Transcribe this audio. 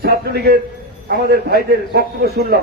ছাত্রলীগের আমাদের ভাইদের বক্তব্য শুনলাম।